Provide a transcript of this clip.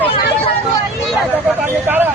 Kita.